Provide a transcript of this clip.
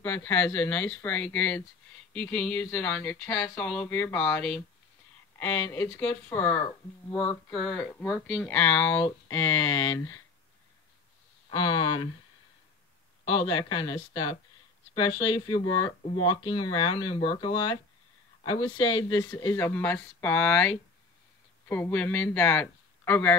Has a nice fragrance. You can use it on your chest, all over your body. And it's good for working out and all that kind of stuff. Especially if you're walking around and work a lot. I would say this is a must buy for women that are very